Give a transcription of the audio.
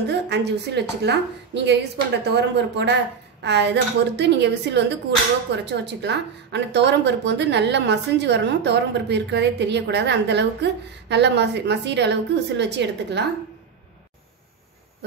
வந்து 5 விசில் வச்சுக்கலாம். நீங்கள் யூஸ் பண்ணுற துவரம்பருப்போட இதை பொறுத்து நீங்கள் விசில் வந்து கூடவோ குறைச்சோ வச்சுக்கலாம். ஆனால் துவரம்பருப்பு வந்து நல்லா மசிஞ்சு வரணும். துவரம்பருப்பு இருக்கிறதே தெரியக்கூடாது. அந்த அளவுக்கு நல்லா மசிகிற அளவுக்கு விசில் வச்சு எடுத்துக்கலாம்.